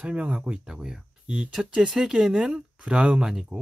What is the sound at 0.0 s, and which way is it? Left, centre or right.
Speech, right.